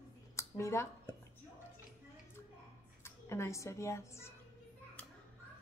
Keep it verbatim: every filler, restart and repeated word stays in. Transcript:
Meet up? And I said yes.